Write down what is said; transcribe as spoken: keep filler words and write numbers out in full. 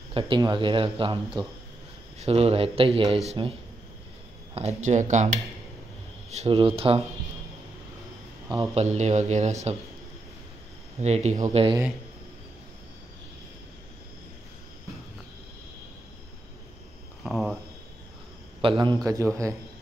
Cutting वगैरह का काम तो शुरू रहता ही है इसमें। आज जो है काम शुरू था और पल्ले वगैरह सब रेडी हो गए हैं। और पलंग का जो है।